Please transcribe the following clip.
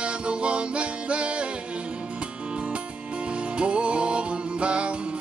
A one-man band, going bound.